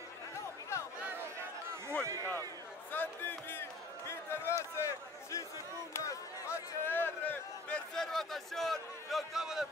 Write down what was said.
Muy picado. Santiki, Mr. Base, Gigi Pungas, HR, Tercer Batallón, de octavo de.